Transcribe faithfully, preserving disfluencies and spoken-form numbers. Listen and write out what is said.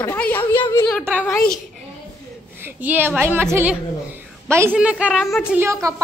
भाई अभी अभी लौट रहा भाई। ये भाई मछली, भाई इसने करा मछलियों का।